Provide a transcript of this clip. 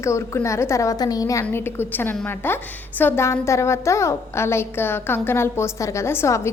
ఊరుకున్నారు. తర్వాత నేనే అన్నిటికి వచ్చానమాట. సో దాని తర్వాత లైక్ కంకణాలు పోస్తారు కదా, సో అవి.